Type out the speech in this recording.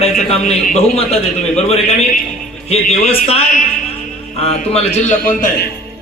काम नाही, बहुमतात आहे तुम्ही, बरोबर आहे का नाही? हे देवस्थान तुम्हाला जिल्हा कोणता आहे?